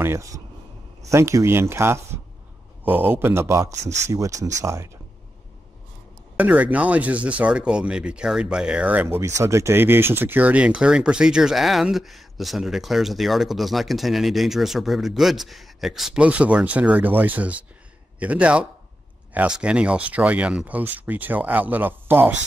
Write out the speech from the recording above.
20th. Thank you, Ian Cath. We'll open the box and see what's inside. Sender acknowledges this article may be carried by air and will be subject to aviation security and clearing procedures, and the sender declares that the article does not contain any dangerous or prohibited goods, explosive or incendiary devices. If in doubt, ask any Australian Post retail outlet of False.